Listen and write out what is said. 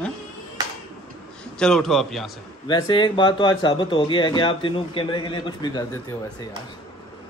चलो उठो आप यहाँ से। वैसे एक बात तो आज साबित हो गई है कि आप तीनों कैमरे के लिए कुछ भी कर देते हो वैसे यार।